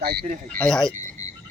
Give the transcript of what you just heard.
काहीतरी आहे. हाय हाय.